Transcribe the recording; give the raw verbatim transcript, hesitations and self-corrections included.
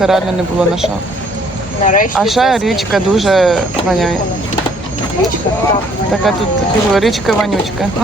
Реально не було на що. Нарешті. А ще річка дуже воняє. Річка так. Така тут, кажу, річка вонючка.